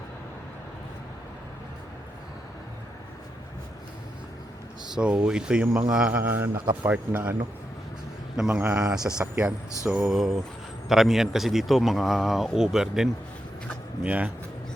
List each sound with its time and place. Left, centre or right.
4.9 s a man's voice: centre
8.4 s speech: centre
14.0 s speech: centre